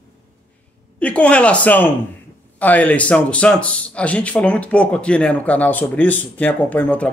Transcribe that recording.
E com relação à eleição do Santos, a gente falou muito pouco aqui, né, no canal sobre isso. Quem acompanha o meu trabalho.